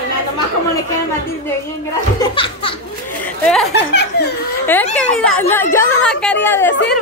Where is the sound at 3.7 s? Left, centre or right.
Left.